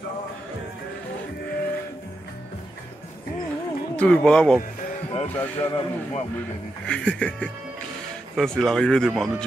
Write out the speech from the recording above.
Tout le monde. Ça, c'est l'arrivée de Manu.